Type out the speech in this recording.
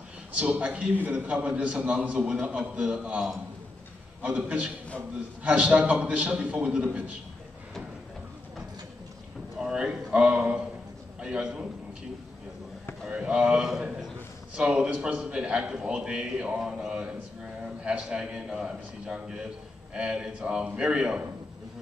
So Akeem, you're gonna come and just announce the winner of the pitch of the hashtag competition before we do the pitch. All right. How you guys doing? I'm Akeem. You guys doing? All right. So this person's been active all day on Instagram, hashtagging NBC John Gibbs, and it's Miriam.